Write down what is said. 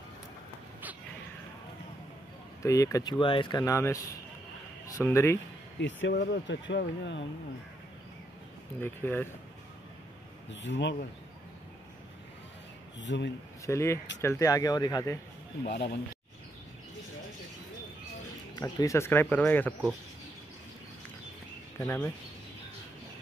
तो ये कछुआ है, इसका नाम है सुंदरी। इससे बड़ा तो कछुआ भैया हम। देखिए गाइस, जूम इन। चलिए चलते आगे और दिखाते हैं। 12 बंद। तो ये सब्सक्राइब करवाएगा सबको। क्या नाम है?